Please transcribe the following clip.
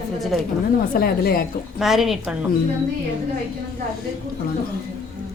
ஃப்ரிட்ஜில் வைக்கணும். அந்த மசாலா அதில் ஆக்கும். மேரினேட் பண்ணணும். அவ்வளோதான்.